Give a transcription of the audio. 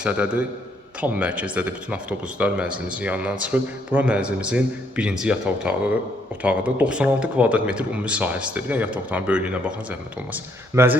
Hissədədir. Tam mərkəzdədir. Bütün avtobuslar mənzilimizin yanından çıxır. Bura mənzilimizin birinci yataq otağıdır. 96 kvadrat metr ümumi sahəsidir. Bir dənə yataq otağının böyüklüyünə baxın, zəhmət olmasa. Mənzil.